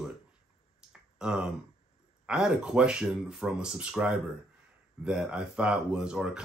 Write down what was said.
It. I had a question from a subscriber that I thought was, or a